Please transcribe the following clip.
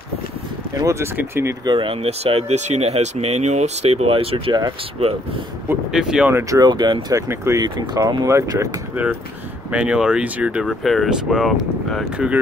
And we'll just continue to go around this side. This unit has manual stabilizer jacks, but if you own a drill gun, technically you can call them electric. They're manual are easier to repair as well. Cougar.